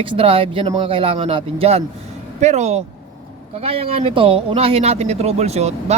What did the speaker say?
X-drive, yan ang mga kailangan natin dyan. Pero, kagaya nga nito, unahin natin i-troubleshoot.